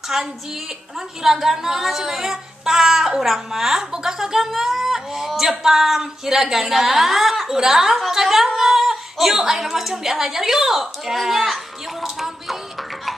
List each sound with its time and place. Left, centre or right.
0.1 s a woman's voice: centre